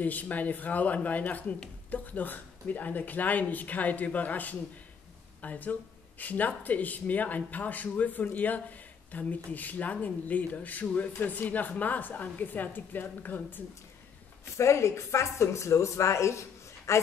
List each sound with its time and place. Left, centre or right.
0.0 s speech: left
14.6 s speech: left